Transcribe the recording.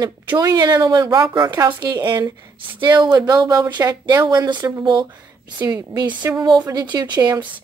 Julian Edelman, Rob Gronkowski, and still with Bill Belichick, they'll win the Super Bowl, be Super Bowl 52 champs.